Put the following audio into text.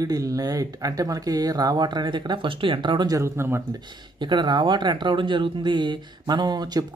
Inlet అంటే మనకి రా వాటర్ అనేది ఇక్కడ ఫస్ట్ ఎంటర్ అవ్వడం జరుగుతుంది అనమాట అండి. ఇక్కడ రా వాటర్ ఎంటర్ అవ్వడం జరుగుతుంది. మనం.